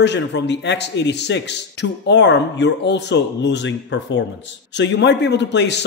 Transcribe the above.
From the x86 to ARM, you're also losing performance. So you might be able to play